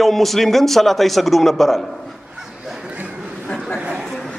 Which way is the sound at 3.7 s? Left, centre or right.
Right.